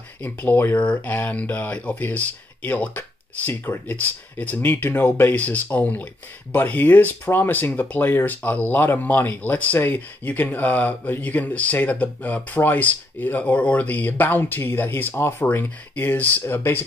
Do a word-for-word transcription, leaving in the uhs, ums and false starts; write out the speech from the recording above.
employer and uh, of his ilk secret. It's it's a need-to-know basis only. But he is promising the players a lot of money. Let's say you can uh, you can say that the uh, price or, or the bounty that he's offering is uh, basically